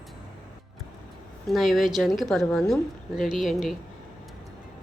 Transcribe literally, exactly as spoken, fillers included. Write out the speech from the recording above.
నైవేద్యానికి పరమాన్నం రెడీ అండి.